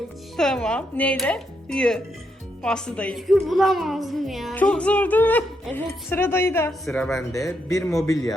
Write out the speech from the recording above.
Tamam. Neyle? Y. Bastı dayı. Çünkü bulamazdım yani. Çok zor değil mi? Evet. Sıra dayı da. Sıra bende. Bir mobilya.